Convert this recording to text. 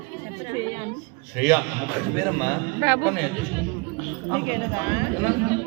శ్రేయ. మంచి పేరమ్మా. ప్రభు. కన్నయ్య, చూసుకో.